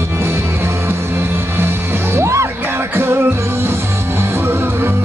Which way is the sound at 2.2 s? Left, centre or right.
Right.